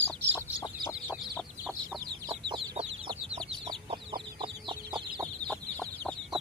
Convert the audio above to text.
(no speech)